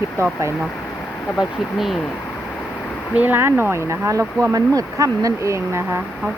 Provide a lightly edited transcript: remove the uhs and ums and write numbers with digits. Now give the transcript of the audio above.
ลิปต่อไปเนาะแต่ว่าคลิปนี้ เวลาหน่อยนะคะเรากลัวมันมืดค่ำนั่นเองนะคะเขา